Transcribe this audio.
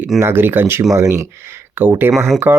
नागरिकांची मागणी. कवठे महांकाळ.